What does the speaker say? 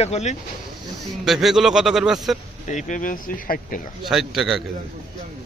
পেঁপেগুলো কত করে পাচ্ছেন? এই পেঁপে হচ্ছে 60 টাকা। 60 টাকা কেজি।